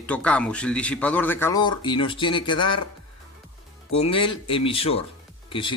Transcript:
Tocamos el disipador de calor y nos tiene que dar con el emisor, que